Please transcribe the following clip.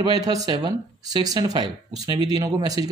Bye था 7, 6 and 5, उसने भी तीनों को मैसेज।